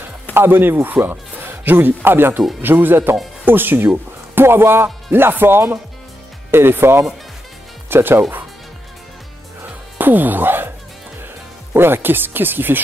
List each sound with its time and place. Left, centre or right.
0.0 s speech: right
9.6 s music: right
11.7 s speech: right